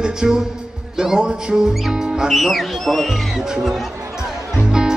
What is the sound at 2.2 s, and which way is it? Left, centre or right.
Speech, centre.